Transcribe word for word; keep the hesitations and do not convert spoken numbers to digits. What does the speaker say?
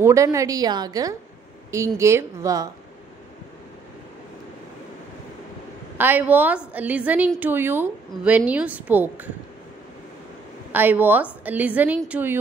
உடனடியாக இங்கே வா. I was listening to you when you spoke. I was listening to you.